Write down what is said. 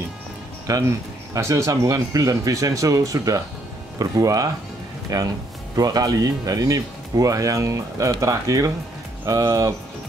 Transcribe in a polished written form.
Dan hasil sambungan Bill dan Vincenzo sudah berbuah yang dua kali, dan ini buah yang terakhir.